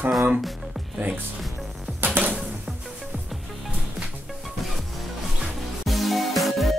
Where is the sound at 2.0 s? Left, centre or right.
Right.